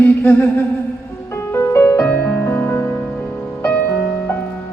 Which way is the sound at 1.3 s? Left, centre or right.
Left.